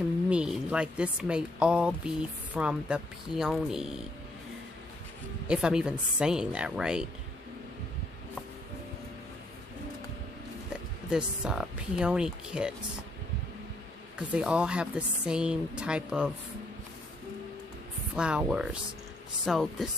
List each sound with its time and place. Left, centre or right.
0.3 s speech: centre
5.5 s speech: centre
11.1 s speech: centre
14.1 s speech: centre
18.1 s speech: centre